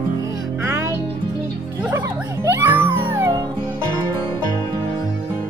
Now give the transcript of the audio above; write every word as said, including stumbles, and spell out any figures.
And.